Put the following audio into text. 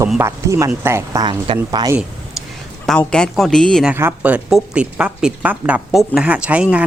มบัติที่มันแตกต่างกันไป เตาแก๊สก็ดีนะครับ เปิดปุ๊บติดปั๊บปิดปั๊บดับปุ๊บนะฮะใช้งาน